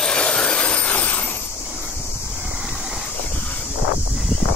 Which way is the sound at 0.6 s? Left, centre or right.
Left.